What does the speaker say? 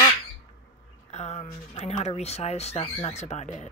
I know how to resize stuff, and that's about it.